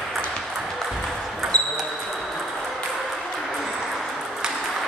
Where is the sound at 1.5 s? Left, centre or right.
Centre.